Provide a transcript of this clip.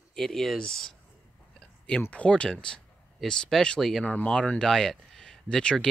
It is important, especially in our modern diet, that you're